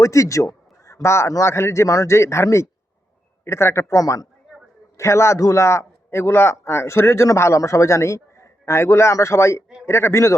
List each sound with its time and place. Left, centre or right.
0.0 s a man's voice: left
4.9 s a man's voice: left